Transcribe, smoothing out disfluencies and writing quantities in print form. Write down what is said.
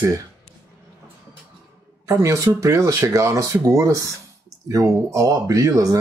Para minha surpresa, chegaram as figuras. Eu, ao abri-las, né,